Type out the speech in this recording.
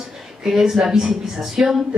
Que es la visibilización.